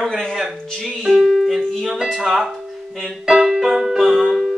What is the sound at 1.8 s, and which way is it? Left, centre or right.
Speech, right.